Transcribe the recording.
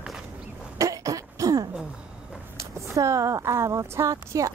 So I will talk to you.